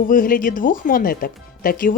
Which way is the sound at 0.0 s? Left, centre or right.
Left.